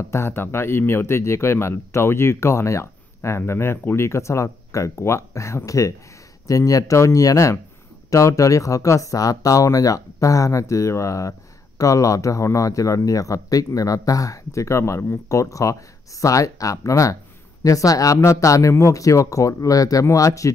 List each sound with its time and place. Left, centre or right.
0.1 s speech: left